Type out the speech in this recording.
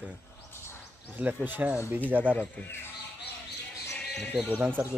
हैं, इसलिए कुछ है बिजी ज़्यादा रहते हैं। देखिए बुधन सर को।